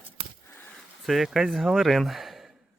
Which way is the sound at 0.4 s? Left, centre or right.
Left.